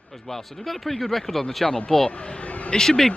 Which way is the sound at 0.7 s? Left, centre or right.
Centre.